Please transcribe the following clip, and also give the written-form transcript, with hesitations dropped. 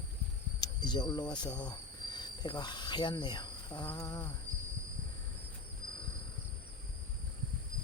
이제 올라와서 배가 하얗네요. 아.